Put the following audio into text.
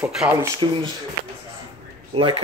For college students like